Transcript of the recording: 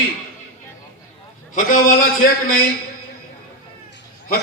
હગાવાલા છે કે નહીં?